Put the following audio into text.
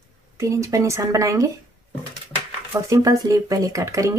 3 inch पर निशान बनाएंगे और सिंपल स्लीव पहले कट करेंगे।